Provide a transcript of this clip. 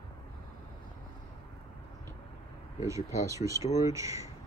Here's your pass-through storage.